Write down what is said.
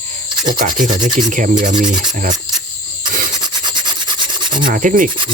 โอกาสที่เขาจะกินแคมเรือมีนะครับ ต้องหาเทคนิค